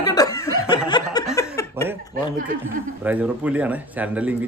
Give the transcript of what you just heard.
ബ്രൈജർ പുലിയാണ്. ചാനലിന്റെ ലിങ്ക്.